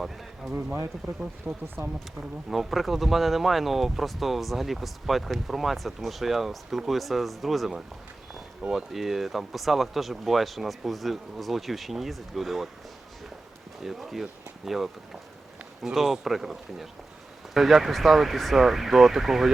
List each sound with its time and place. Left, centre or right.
0.4 s speech: centre
1.5 s speech: right
2.5 s speech: centre
13.8 s speech: centre